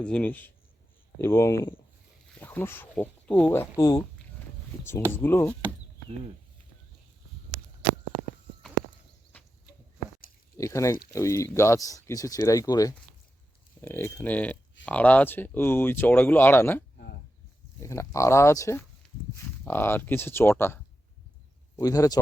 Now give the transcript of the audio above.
জিনিস, এবং এখনো শক্ত এত চোঁচগুলো। এখানে ওই গাছ কিছু চেরাই করে এখানে আড়া আছে, ওই চওড়াগুলো আড়া না? এখানে আড়া আছে আর কিছু চটা, ওই ধারে।